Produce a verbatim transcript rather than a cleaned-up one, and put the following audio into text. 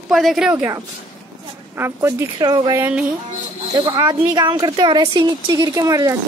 ऊपर देख रहे हो क्या आप? आपको दिख रहा होगा या नहीं। देखो आदमी काम करते हैं और ऐसे ही नीचे गिर के मर जाते।